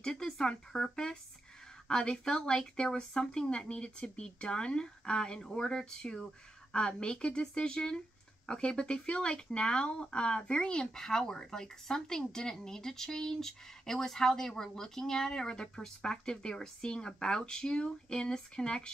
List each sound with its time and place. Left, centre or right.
0.0 s speech: centre